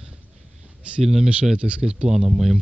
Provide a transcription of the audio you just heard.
Сильно мешает, так сказать, планам моим.